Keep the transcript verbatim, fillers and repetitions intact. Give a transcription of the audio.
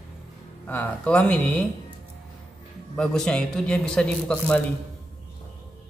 Nah, kelam ini bagusnya itu dia bisa dibuka kembali.